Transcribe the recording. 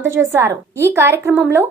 అందజేశారు. ఈ కార్యక్రమంలో